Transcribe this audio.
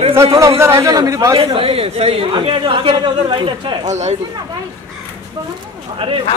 Sir थोड़ा उधर आ जाना, मेरी बात सही है, सही है। आगे आ जाओ, आगे आ जाओ, उधर लाइट अच्छा है। हाँ, लाइट। अरे।